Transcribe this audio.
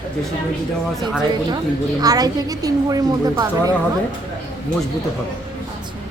বেশি মধ্যে দেওয়া আছে 2.5 ভরি 3 ভরির মধ্যে। 2.5 থেকে 3 ভরির মধ্যে পাবেন। চড়া হবে, মজবুত হবে। আচ্ছা।